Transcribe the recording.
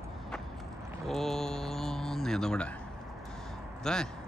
Og nedover der. Der.